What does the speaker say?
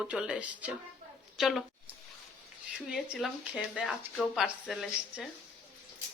চলে এসছে, চলো। শুয়েছিলাম খেয়ে দেয়ে, আজকেও পার্সেল এসছে।